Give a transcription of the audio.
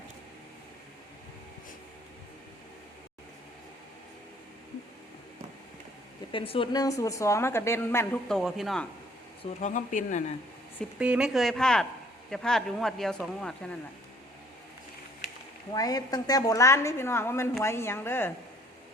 จะเป็นสูตรหนึ่งสูตรสองมันก็เด่นแม่นทุกตัวพี่น้อง สูตรของคำปินน่ะนะ10 ปีไม่เคยพลาด จะพลาดอยู่งวดเดียวสองงวดแค่นั้นแหละ หวยตั้งแต่โบราณนี่พี่น้องว่ามันหวยอีหยังเด้อ